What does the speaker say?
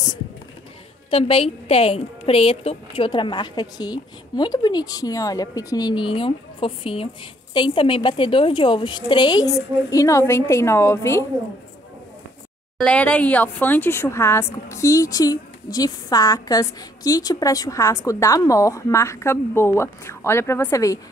Também tem preto, de outra marca aqui. Muito bonitinho, olha, pequenininho, fofinho. Tem também batedor de ovos, R$ 3,99. Galera aí, ó, fã de churrasco, kit de facas, kit pra churrasco da Mor, marca boa. Olha pra você ver.